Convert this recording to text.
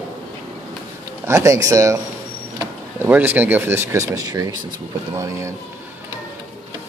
I think so. We're just going to go for this Christmas tree since we put the money in.